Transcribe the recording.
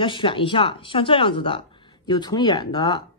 要选一下，像这样子的，有重眼的。